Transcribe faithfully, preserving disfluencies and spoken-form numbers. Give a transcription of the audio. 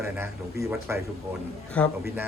อะไรนะหลวงพี่วัดไฟชุมพล ครับ หลวงพี่นา